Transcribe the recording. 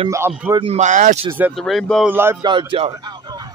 I'm putting my ashes at the Rainbow Lifeguard Tower.